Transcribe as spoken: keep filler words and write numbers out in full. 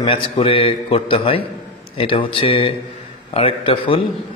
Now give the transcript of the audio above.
Match করে করতে হয়। এটা হচ্ছে আরেকটা ফুল।